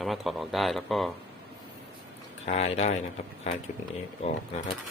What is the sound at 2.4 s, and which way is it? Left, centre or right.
Speech, left.